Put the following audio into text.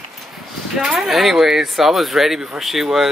Anyways, so I was ready before she was.